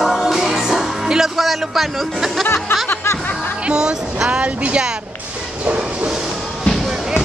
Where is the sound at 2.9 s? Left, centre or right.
Left.